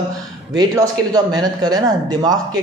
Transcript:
Weight loss के लिए जो आप मेहनत कर रहे हैं ना, दिमाग के।